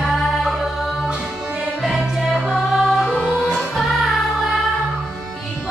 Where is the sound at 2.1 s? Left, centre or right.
Centre.